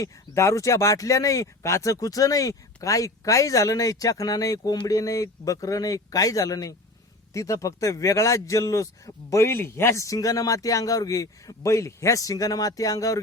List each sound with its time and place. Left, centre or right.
0.0 s speech: left